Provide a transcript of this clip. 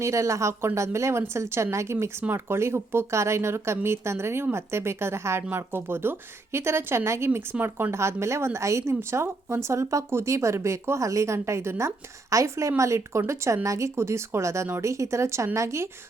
ನೀರೆಲ್ಲ ಹಾಕ್ಕೊಂಡಾದ್ಮೇಲೆ ಒಂದ್ಸಲ ಚೆನ್ನಾಗಿ ಮಿಕ್ಸ್ ಮಾಡ್ಕೊಳ್ಳಿ. ಉಪ್ಪು ಖಾರ ಏನಾದ್ರು ಕಮ್ಮಿ ಇತ್ತಂದರೆ ನೀವು ಮತ್ತೆ ಬೇಕಾದರೆ ಆ್ಯಡ್ ಮಾಡ್ಕೋಬೋದು. ಈ ಥರ ಚೆನ್ನಾಗಿ ಮಿಕ್ಸ್ ಮಾಡ್ಕೊಂಡು ಆದಮೇಲೆ ಒಂದು 5 ನಿಮಿಷ ಒಂದು ಸ್ವಲ್ಪ ಕುದಿ ಬರಬೇಕು. ಅಲ್ಲಿ ಗಂಟ ಇದನ್ನು ಹೈ ಫ್ಲೇಮಲ್ಲಿ ಇಟ್ಕೊಂಡು ಚೆನ್ನಾಗಿ ಕುದಿಸ್ಕೊಳ್ಳೋದ. ನೋಡಿ, ಈ ಥರ ಚೆನ್ನಾಗಿ.